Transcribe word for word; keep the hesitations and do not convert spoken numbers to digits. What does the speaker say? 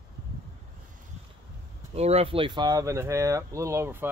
A little roughly five and a half, a little over five.